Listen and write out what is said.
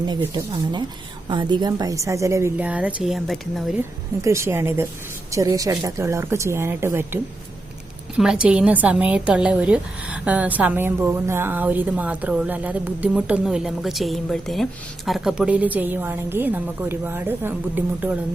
കിട്ടും. അങ്ങനെ അധികം പൈസ ചിലവില്ലാതെ ചെയ്യാൻ പറ്റുന്ന ഒരു കൃഷിയാണിത്. ചെറിയ ഷെഡൊക്കെ ഉള്ളവർക്ക് ചെയ്യാനായിട്ട് പറ്റും. നമ്മൾ ചെയ്യുന്ന സമയത്തുള്ള ഒരു സമയം പോകുന്ന ആ ഒരു ഇത് മാത്രമേ ഉള്ളൂ, അല്ലാതെ ബുദ്ധിമുട്ടൊന്നുമില്ല. നമുക്ക് ചെയ്യുമ്പോഴത്തേനും അറക്കപ്പൊടിയിൽ ചെയ്യുവാണെങ്കിൽ നമുക്ക് ഒരുപാട് ബുദ്ധിമുട്ടുകളൊന്നും.